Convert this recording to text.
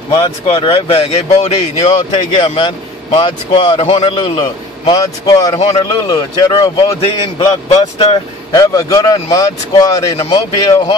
Mod Squad right back. Hey, Bodine, you all take care, man. Mod Squad, Honolulu. Mod Squad, Honolulu. General Bodine, Blockbuster. Have a good one. Mod Squad in the Mobile,